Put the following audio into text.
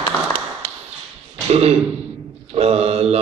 La.